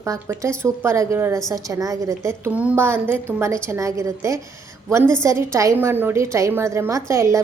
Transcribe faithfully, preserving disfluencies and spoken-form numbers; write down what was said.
ಹಾಕ್ಬಿಟ್ರೆ ಸೂಪರಾಗಿರೋ ರಸ ಚೆನ್ನಾಗಿರುತ್ತೆ. ತುಂಬ ಅಂದರೆ ತುಂಬಾ ಚೆನ್ನಾಗಿರುತ್ತೆ. ಒಂದು ಸರಿ ಟ್ರೈ ಮಾಡಿ ನೋಡಿ. ಟ್ರೈ ಮಾಡಿದ್ರೆ ಮಾತ್ರ ಎಲ್ಲ.